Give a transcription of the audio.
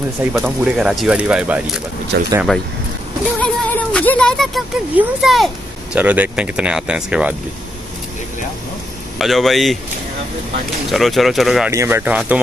सही बताऊँ पूरे कराची वाली वाइब आ रही है। बस चलते हैं भाई। Hello hello hello, मुझे लगा था कि आपके व्यूज आए। चलो देखते हैं कितने आते हैं इसके बाद भी। आ जाओ भाई, चलो चलो चलो गाड़ी में बैठो। हाँ तुम।